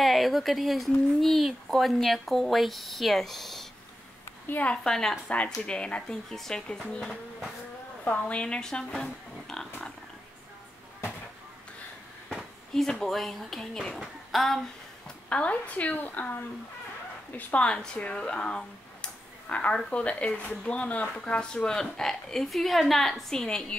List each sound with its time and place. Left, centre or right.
0.0 s speech: centre
4.5 s a woman's voice: left
4.8 s a woman's voice: centre
5.7 s speech: left
6.3 s a woman's voice: centre
8.0 s speech: left; by 9.7 s centre
12.4 s a sound: centre
13.0 s speech: centre
15.2 s a woman's voice: left
17.4 s a woman's voice: left
17.6 s speech: left
19.7 s a woman's voice: left